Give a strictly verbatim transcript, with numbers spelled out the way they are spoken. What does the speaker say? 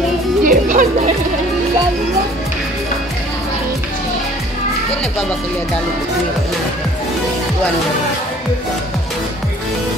Tiene pa ba kuya dali conmigo na? One.